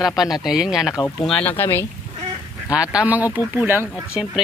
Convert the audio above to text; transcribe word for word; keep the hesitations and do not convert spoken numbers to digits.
Harapan at ayun nga, nakaupo nga lang kami. Ah, tamang upo po lang at syempre.